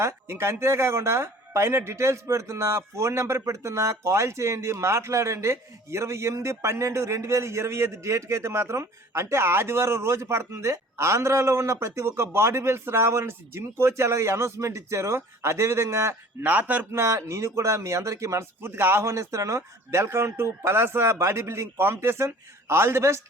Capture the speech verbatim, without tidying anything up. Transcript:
ఇంకా అంతేకాకుండా పైన డీటెయిల్స్ పెడుతున్నా, ఫోన్ నెంబర్ పెడుతున్నా, కాల్ చేయండి, మాట్లాడండి. ఇరవై ఎనిమిది పన్నెండు రెండు వేల ఇరవై ఐదు డేట్కి అయితే మాత్రం, అంటే ఆదివారం రోజు పడుతుంది. ఆంధ్రాలో ఉన్న ప్రతి ఒక్క బాడీ బిల్డర్స్ రావాలని జిమ్ కోచ్ అలాగే అనౌన్స్మెంట్ ఇచ్చారు. అదేవిధంగా నా తరపున నేను కూడా మీ అందరికీ మనస్ఫూర్తిగా ఆహ్వానిస్తున్నాను. Welcome to Palasa body building competition. All the best.